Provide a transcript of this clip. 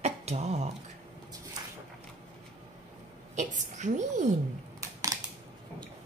A dog. It's green.